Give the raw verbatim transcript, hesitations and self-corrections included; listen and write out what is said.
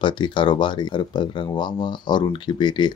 पति कारोबारी हरपल रंगवावा और उनकी बेटी।